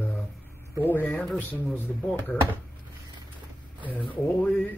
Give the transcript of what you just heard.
Ole Anderson was the booker. And Ole